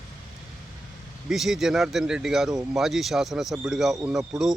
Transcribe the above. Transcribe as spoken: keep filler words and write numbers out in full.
BC Janardhan Reddy గారు మాజీ శాసనసభ్యుడిగా ఉన్నప్పుడు.